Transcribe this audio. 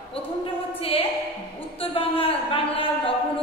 প্রথমটা হচ্ছে উত্তর বাংলার লখনৌ।